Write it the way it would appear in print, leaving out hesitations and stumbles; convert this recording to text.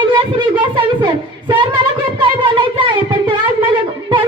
Shri Gosavi sir. Sir, मला खूप काही बोलायचं आहे, पण ते आज माझ्या.